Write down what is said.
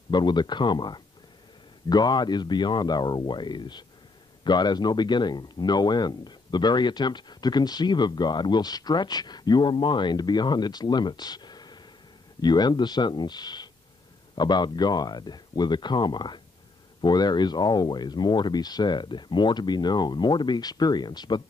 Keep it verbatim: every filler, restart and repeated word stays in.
But with a comma. God is beyond our ways. God has no beginning, no end. The very attempt to conceive of God will stretch your mind beyond its limits. You end the sentence about God with a comma, for there is always more to be said, more to be known, more to be experienced, but